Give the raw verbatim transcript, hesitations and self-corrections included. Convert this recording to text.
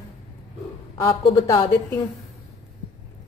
आपको बता देती हूँ।